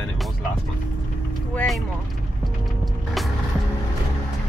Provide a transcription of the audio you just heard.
Than it was last month. Way more.